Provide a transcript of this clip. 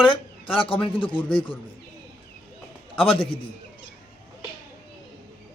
তারা কমেন্ট কিন্তু করবেই করবে। আবার দেখিয়ে দিই।